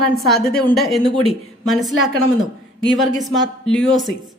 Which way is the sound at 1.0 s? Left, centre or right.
Right.